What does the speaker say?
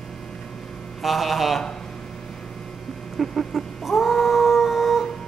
Ha ha ha.